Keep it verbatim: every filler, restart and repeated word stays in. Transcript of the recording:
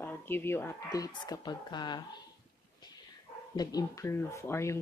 I'll give you updates kapag ka nag-improve or yung